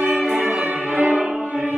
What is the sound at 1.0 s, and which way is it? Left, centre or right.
Music, centre.